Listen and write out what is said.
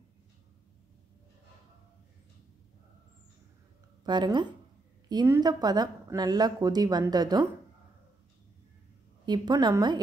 பாருங்கள், இந்த பதம் நல்லா கொதி வந்ததும் இப்போ நம்ம